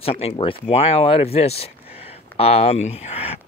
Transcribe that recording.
Something worthwhile out of this.